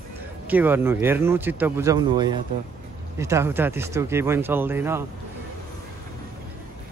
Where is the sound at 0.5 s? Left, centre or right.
Centre.